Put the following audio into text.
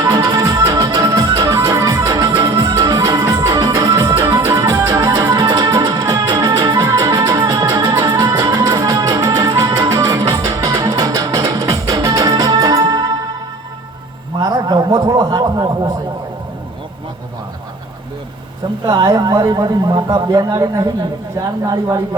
મારા ઘરમાં થોડો હાથ મોખો છે. ચમકા આય મારી બધી માતા બે નાળી નહીં, ચાર નાળી વાળી.